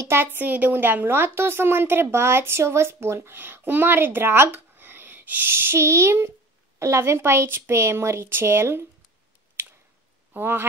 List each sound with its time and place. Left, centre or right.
0.0 s speech: right
10.3 s speech: right